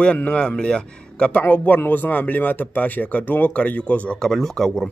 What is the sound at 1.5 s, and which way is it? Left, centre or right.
Speech, left.